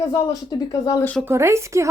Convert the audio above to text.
Казала, що тобі казали, що корейські.